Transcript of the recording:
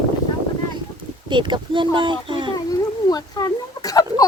ติดกับเพื่อนได้ค่ะ หัวคัน